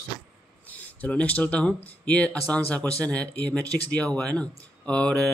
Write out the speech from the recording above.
चलो नेक्स्ट चलता हूँ। ये आसान सा क्वेश्चन है, ये मैट्रिक्स दिया हुआ है ना, और।